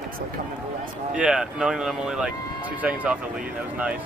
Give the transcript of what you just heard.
It's like coming into the last mile. Yeah, knowing that I'm only like 2 seconds off the lead, that was nice.